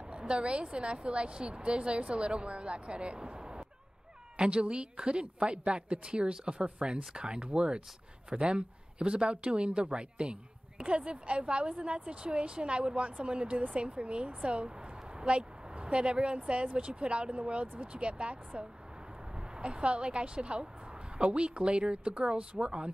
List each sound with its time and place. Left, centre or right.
0.2 s a woman's voice: right
19.3 s a woman's voice: right